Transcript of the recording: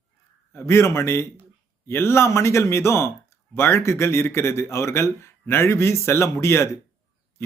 வீரமணி, எல்லா மணிகள் மீதும் வழக்குகள் இருக்கிறது. அவர்கள் நழுவி செல்ல முடியாது.